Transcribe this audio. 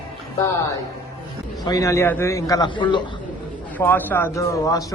ಬಾಯ್. Finally ಅದು ಇಂಕಲ full fast ಅದು wash.